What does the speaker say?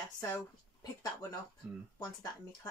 So picked that one up, wanted that in my